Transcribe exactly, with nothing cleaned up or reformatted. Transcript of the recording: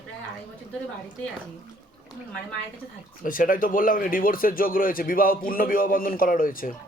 প্রায় আড়াই বছর ধরে বাড়িতেই আছি, হুম, মানে মায়ের কাছে থাকছি। সেটাই তো বললাম আমি, ডিভোর্সের যোগ রয়েছে, বিবাহ পূর্ণ বিবাহ বন্ধন করা রয়েছে।